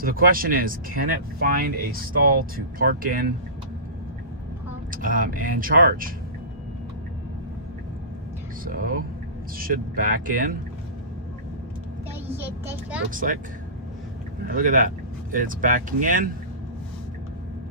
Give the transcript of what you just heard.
So the question is, can it find a stall to park in and charge? So it should back in. Looks like. Look at that. It's backing in.